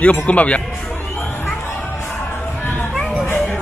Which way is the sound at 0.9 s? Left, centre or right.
Left.